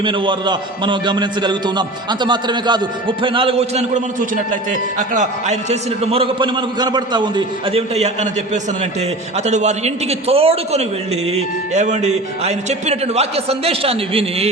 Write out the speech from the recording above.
వారుగా మనం గమనించగలుగుతున్నాం. అంత మాత్రమే కాదు, 34 వచనాన్ని కూడా మనం చూసినట్లయితే అక్కడ ఆయన చేసినట్లు మరొక పని మనకు కనబడతా ఉంది. అదేమిటయ్యా అని చెప్పేస్తానంటే, అతడు వారి ఇంటికి తోడుకొని వెళ్ళి, ఏమండి, ఆయన చెప్పినటువంటి వాక్య సందేశాన్ని విని.